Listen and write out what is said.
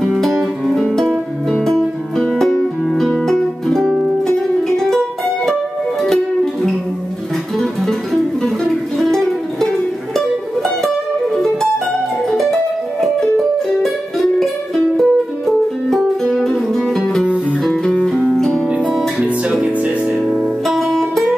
It's so consistent.